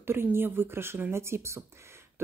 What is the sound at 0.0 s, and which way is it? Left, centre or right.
A woman's voice, right.